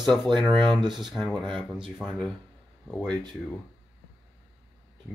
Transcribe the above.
Stuff laying around, this is kind of what happens. You find a way to